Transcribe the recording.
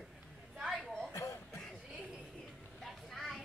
Sorry, Wolf. Gee, that's nice.